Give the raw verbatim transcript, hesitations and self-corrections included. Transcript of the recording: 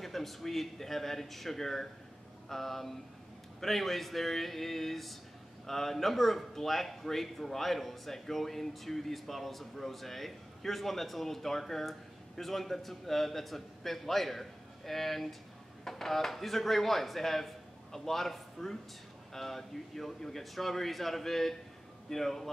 Get them sweet. They have added sugar. Um, but anyways, there is a number of black grape varietals that go into these bottles of rosé. Here's one that's a little darker. Here's one that's, uh, that's a bit lighter. And uh, these are great wines. They have a lot of fruit. Uh, you, you'll, you'll get strawberries out of it. You know, a lot.